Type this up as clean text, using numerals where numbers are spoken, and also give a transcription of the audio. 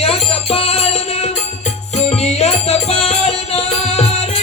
पाळणा, सोनियाचा पाळणा.